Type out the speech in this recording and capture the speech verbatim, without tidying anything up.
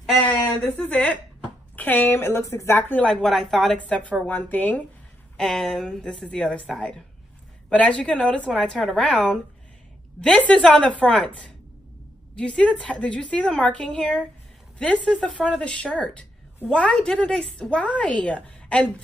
And this is it. Came, it looks exactly like what I thought except for one thing. And this is the other side. But as you can notice, when I turn around, this is on the front. Do you see the, did you see the marking here? This is the front of the shirt. Why didn't they, why? And